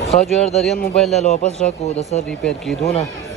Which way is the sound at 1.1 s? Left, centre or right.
Left.